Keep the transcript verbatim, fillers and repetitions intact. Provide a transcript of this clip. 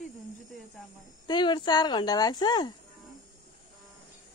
धुन्छु त यो चामल। त्यही भएर चार घन्टा लाग्छ।